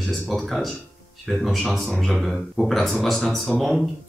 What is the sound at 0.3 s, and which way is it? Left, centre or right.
Speech, centre.